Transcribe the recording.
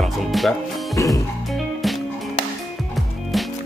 Langsung buka.